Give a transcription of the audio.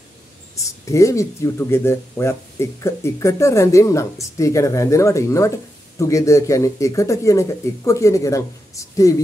Stay with you together, ඔයත් එක්ක එකට රැඳෙන්නම්. Stay කියන්නේ රැඳෙනවට, ඉන්නවට, together කියන්නේ එකට කියන එක, එක්ව කියන එක. එහෙනම් stay.